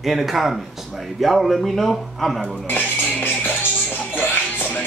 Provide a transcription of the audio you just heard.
In the comments. Like, if y'all don't let me know, I'm not gonna know.